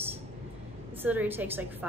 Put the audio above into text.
This literally takes like 5